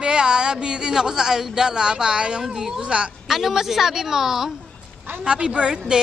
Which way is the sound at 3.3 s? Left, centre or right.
Centre.